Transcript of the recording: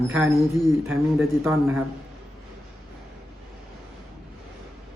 ค่านี้ที่ timing digital นะครับ